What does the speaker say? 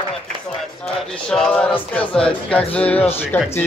Обещала рассказать, как живешь, как.